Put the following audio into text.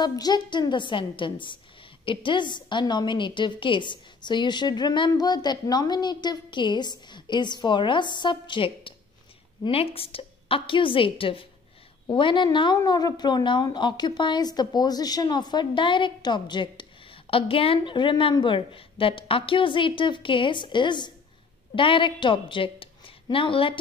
Subject in the sentence, it is a nominative case. So you should remember that nominative case is for a subject. Next, accusative. When a noun or a pronoun occupies the position of a direct object. Again, remember that accusative case is direct object. Now let